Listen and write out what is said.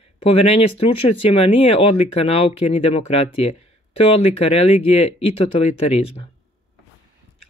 Poverenje stručnjacima nije odlika nauke ni demokratije, to je odlika religije i totalitarizma.